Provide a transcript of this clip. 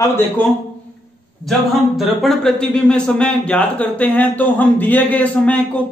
अब देखो, जब हम दर्पण प्रतिबिंब में समय ज्ञात करते हैं तो हम दिए गए समय को